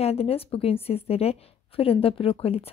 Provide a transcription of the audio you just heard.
Geldiniz. Bugün sizlere fırında brokoli